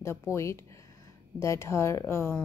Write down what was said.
the poet, that her